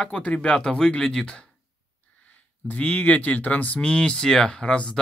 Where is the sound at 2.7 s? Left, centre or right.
Left.